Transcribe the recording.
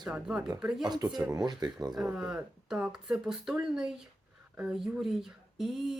Да, два Да? підприємці. А хто це, ви можете їх назвати? Так, це Постольний Юрій і